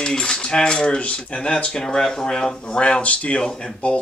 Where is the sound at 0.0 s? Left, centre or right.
Centre.